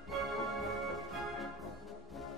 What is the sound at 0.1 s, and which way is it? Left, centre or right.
Music, centre.